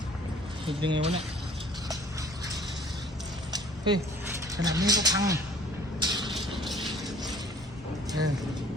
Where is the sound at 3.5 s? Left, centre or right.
Centre.